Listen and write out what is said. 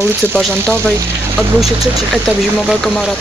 Ulicy Bażantowej odbył się trzeci etap zimowego maratonu.